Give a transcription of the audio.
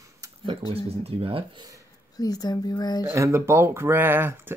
Flicker Wisp isn't too bad. Please don't be red. And the bulk rare to